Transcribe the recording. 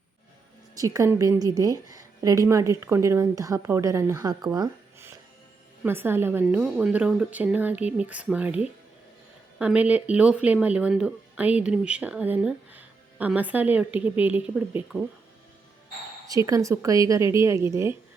Chicken ಬೆಂದಿದೆ. Ready ಮಾಡಿಟ್ಕೊಂಡಿರುವಂತಹ ಪೌಡರನ್ನು ಹಾಕುವ. ಮಸಾಲವನ್ನು ಒಂದು ರೌಂಡು ಚೆನ್ನಾಗಿ ಮಿಕ್ಸ್ ಮಾಡಿ, ಆಮೇಲೆ ಲೋ ಫ್ಲೇಮಲ್ಲಿ ಒಂದು 5 ನಿಮಿಷ ಅದನ್ನು ಆ ಮಸಾಲೆಯೊಟ್ಟಿಗೆ ಬೇಯಲಿಕ್ಕೆ ಬಿಡಬೇಕು. ಚಿಕನ್ ಸುಕ್ಕ ಈಗ ರೆಡಿಯಾಗಿದೆ.